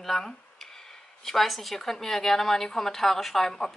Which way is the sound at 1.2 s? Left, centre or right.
Centre.